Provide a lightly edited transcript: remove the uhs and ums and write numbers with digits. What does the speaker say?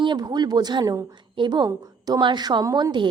নিয়ে ভুল বোঝানো এবং তোমার সম্বন্ধে।